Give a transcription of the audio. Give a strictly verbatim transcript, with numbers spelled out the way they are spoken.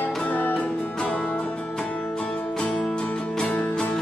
Evermore.